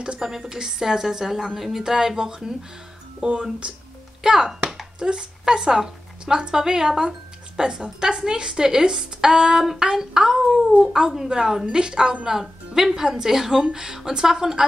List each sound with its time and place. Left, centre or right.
0.2 s speech: centre
3.2 s speech: right
4.2 s a woman's voice: centre
12.3 s speech: centre